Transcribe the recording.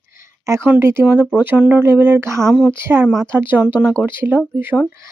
এখন রীতিমতো প্রচণ্ড লেভেলের ঘাম হচ্ছে আর মাথার যন্ত্রণা করছিল ভীষণ।